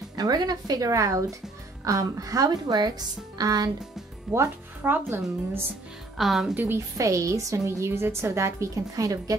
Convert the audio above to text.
And we're gonna figure out how it works and what problems do we face when we use it, so that we can kind of get